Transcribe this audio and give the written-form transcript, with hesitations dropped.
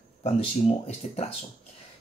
Cuando hicimos este trazo.